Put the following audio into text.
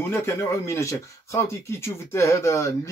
هناك نوع من الشك. خاوتي كي تشوف انت هذا.